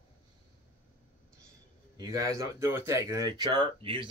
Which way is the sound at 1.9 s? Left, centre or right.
Centre.